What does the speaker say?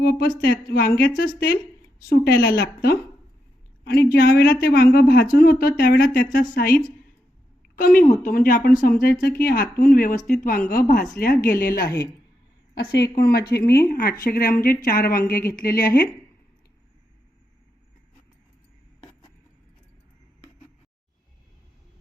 वापस त्यात वांग्याचंच तेल सुटायला लागतं आणि ज्यावेळेला ते वांगं भाजून होतं त्यावेळेला त्याचा साईज कमी होतो, म्हणजे आपण समजायचं की आतून व्यवस्थित वांगं भाजल्या गेलेलं आहे. असे एकूण माझे मी 800 ग्रॅम म्हणजे 4 वांगे घेतलेले आहेत.